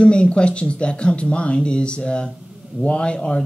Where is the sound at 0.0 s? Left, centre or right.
Left.